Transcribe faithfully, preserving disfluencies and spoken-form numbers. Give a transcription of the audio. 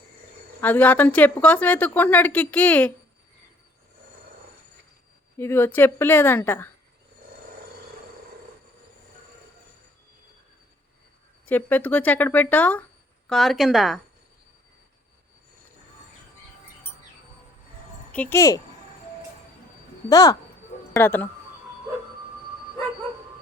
అది అతను చెప్పు కోసం వెతుక్కుంటున్నాడు కిక్కి. ఇదిగో చెప్పు లేదంట. చెప్పు ఎత్తుకొచ్చి ఎక్కడ పెట్టావు? కారు కింద. కిక్కి దో అతను.